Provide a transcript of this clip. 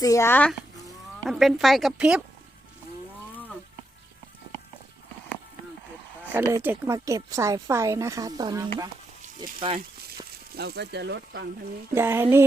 สีย มันเป็นไฟกระพริบ อ๋อ เอาเก็บไป ก็เลยจะมาเก็บสายไฟนะคะ ตอนนี้ ไปเก็บไป เราก็จะลดฝั่งทางนี้ ยายนี่